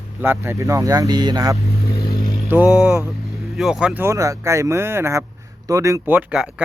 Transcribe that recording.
รัดให้พี่น้องอย่างดีนะครับ ตัวโยก control ก็ใกล้มือนะครับ ตัวดึงปลดก็